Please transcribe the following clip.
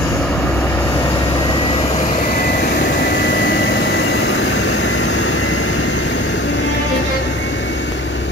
(no speech)